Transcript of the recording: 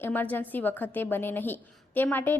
Emergency વખતે બને નહીં તે માટે.